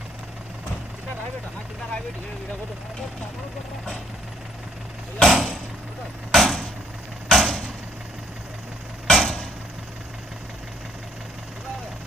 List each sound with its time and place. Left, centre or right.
5.2 s a sound: centre
6.3 s vehicle: centre
9.0 s vehicle: centre